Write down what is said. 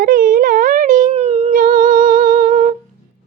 മാറിലണിഞ്ഞോ.